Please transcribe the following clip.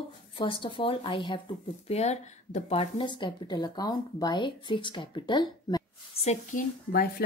First of all, I have to prepare the partner's capital account by fixed capital method. Second, by